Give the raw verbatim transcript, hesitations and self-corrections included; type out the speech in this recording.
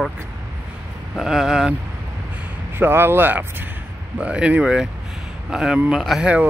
And so I left. But anyway, I'm, I have.